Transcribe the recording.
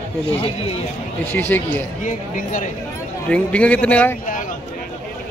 ये देखिए, ये शीशे की है। ये डिंगर है। डिंगर कितने का है?